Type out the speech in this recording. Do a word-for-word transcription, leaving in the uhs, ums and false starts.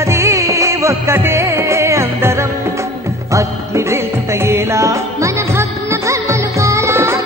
ఒక్కటే అందరం అగ్ని వేల్చుట ఏలా. మన భగ్న కర్మలు కాలా.